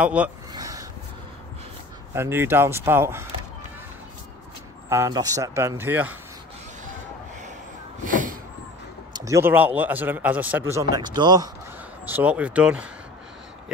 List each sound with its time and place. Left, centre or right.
0.0 s speech: centre
0.5 s a sound: centre
2.1 s a man's voice: centre
4.8 s a man's voice: centre
8.0 s a sound: right
9.1 s a man's voice: centre